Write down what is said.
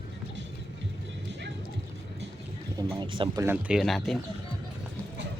Yung mga example ng tuyo natin.